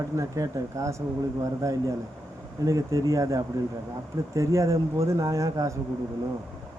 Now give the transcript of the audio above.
நான் கேட்டேன், காசு உங்களுக்கு வருதா இல்லையான்னு. எனக்கு தெரியாது அப்படின்றாங்க. அப்படி தெரியாத போது நான் ஏன் காசு கொடுக்கணும்?